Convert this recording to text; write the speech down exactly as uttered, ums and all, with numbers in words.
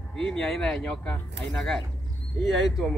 Hii ni aina ya nyoka aina gani? Hii yaitwa.